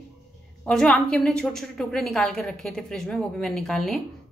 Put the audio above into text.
और जो आम के हमने छोटे छोटे टुकड़े निकाल कर रखे थे फ्रिज में, वो भी मैंने निकाल लिए।